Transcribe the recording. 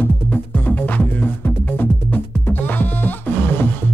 Yeah.